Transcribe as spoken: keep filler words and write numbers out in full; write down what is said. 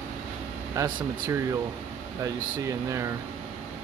That's the material that you see in there.